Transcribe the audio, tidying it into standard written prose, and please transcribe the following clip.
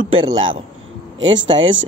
Perlado. Esta es